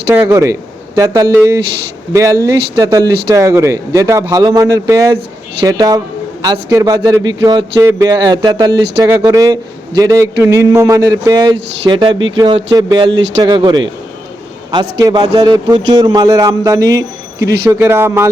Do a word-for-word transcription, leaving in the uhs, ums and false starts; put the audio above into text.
টাকা করে, তেতাল্লিশ, বিয়াল্লিশ, তেতাল্লিশ টাকা করে। যেটা ভালো মানের পেঁয়াজ সেটা আজকের বাজারে বিক্রি হচ্ছে তেতাল্লিশ টাকা করে। যেটা একটু নিম্নমানের পেঁয়াজ সেটা বিক্রি হচ্ছে বিয়াল্লিশ টাকা করে। আজকে বাজারে প্রচুর মালের আমদানি, কৃষকেরা মাল।